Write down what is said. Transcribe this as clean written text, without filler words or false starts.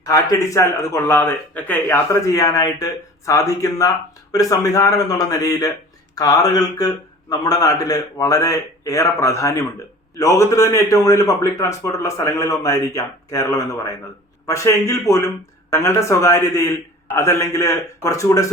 കാറ്റടിച്ചാൽ അത് കൊള്ളാതെ ഒക്കെ യാത്ര ചെയ്യാനായിട്ട് സാധിക്കുന്ന ഒരു സംവിധാനം എന്നുള്ള നിലയിൽ കാറുകൾക്ക് നമ്മുടെ നാട്ടിൽ വളരെ ഏറെ പ്രാധാന്യമുണ്ട്. ലോകത്തിൽ തന്നെ ഏറ്റവും കൂടുതൽ പബ്ലിക് ട്രാൻസ്പോർട്ട് ഉള്ള സ്ഥലങ്ങളിൽ ഒന്നായിരിക്കാം കേരളം എന്ന് പറയുന്നത്. പക്ഷെ എങ്കിൽ പോലും തങ്ങളുടെ സ്വകാര്യതയിൽ അതല്ലെങ്കിൽ കുറച്ചുകൂടെ